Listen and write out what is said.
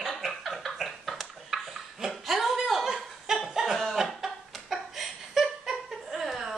Hello, Bill.